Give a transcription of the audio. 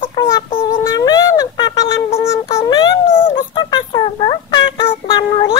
Si Kuya Piwi naman, nagpapalambing yan kay Mami. Gusto pasubo pa kahit damo.